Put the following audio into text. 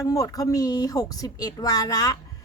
ทั้งหมดเขามี 61 วาระ